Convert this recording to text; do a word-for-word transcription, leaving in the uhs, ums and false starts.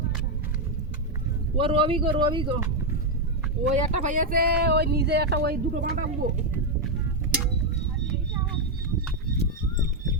ও রবি গো, রবি গো, ওই একটা পাইয়াছে, ওই নিজে একটা, ওই দুটো বাঁধা গো।